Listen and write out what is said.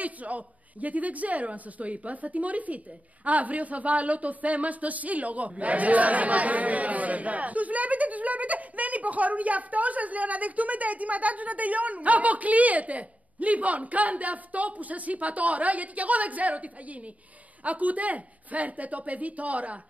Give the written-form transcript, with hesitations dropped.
Γιατί δεν ξέρω αν σας το είπα, θα τιμωρηθείτε. Αύριο θα βάλω το θέμα στο σύλλογο. Τους βλέπετε, τους βλέπετε, δεν υποχωρούν. Γι' αυτό σας λέω να δεχτούμε τα αιτήματά τους να τελειώνουμε. Αποκλείεται! Λοιπόν, κάντε αυτό που σας είπα τώρα, γιατί κι εγώ δεν ξέρω τι θα γίνει. Ακούτε, φέρτε το παιδί τώρα.